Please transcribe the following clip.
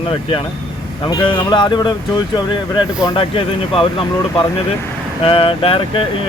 വ്യക്തിയാണ്. നമ്മൾ ആദ്യം ഇവിടെ ചോദിച്ചു, ഇവരായിട്ട് കോൺടാക്ട് ചെയ്ത് കഴിഞ്ഞപ്പോൾ അവർ നമ്മളോട് പറഞ്ഞത് ഡയറക്റ്റ്.